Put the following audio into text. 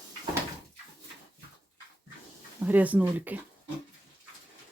Грязнульки.